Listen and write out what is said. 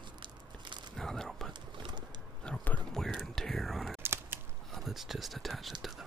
Now that'll put wear and tear on it. Let's just attach it to the